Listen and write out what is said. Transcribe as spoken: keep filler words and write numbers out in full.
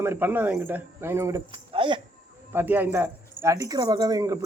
மாதிரி பண்ணாத என்கிட்ட. நான் இன்னும் உங்ககிட்ட ஐயா பாத்தியா, இந்த அடிக்கிற பக்கம் எங்க.